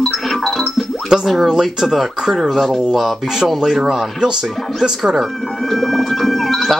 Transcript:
Doesn't even relate to the critter that'll be shown later on. You'll see. This critter.